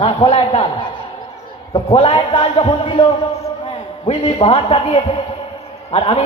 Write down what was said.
হ্যাঁ, কলাইয়ের ডাল। তো কলাইয়ের ডাল যখন দিল, বুঝলি, ভাতটা দিয়েছে, আর আমি।